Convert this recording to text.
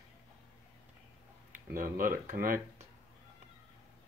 And then let it connect.